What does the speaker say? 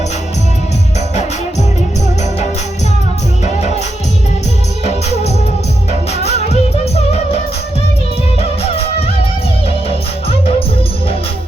కనబడుతున్న నా ప్రియమైన నీకు నాగిన కోపమని అడగాలని అనుకున్నా.